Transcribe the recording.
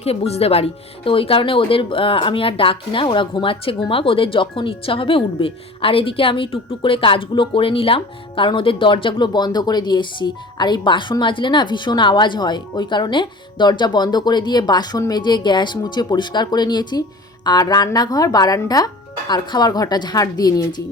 বুঝতে পারি। তো ওই কারণে ওদের আমি আর ডাকি না, ওরা ঘুমাচ্ছে ঘুমাক, ওদের যখন ইচ্ছা হবে উঠবে। আর এদিকে আমি টুকটুক করে কাজগুলো করে নিলাম, কারণ ওদের দরজাগুলো বন্ধ করে দিয়ে এসেছি। আর এই বাসন মাজলে না ভীষণ আওয়াজ হয়, ওই কারণে দরজা বন্ধ করে দিয়ে বাসন মেজে গ্যাস মুছে পরিষ্কার করে নিয়েছি। আর রান্নাঘর, বারান্দা আর খাবার ঘরটা ঝাড় দিয়ে নিয়েছি।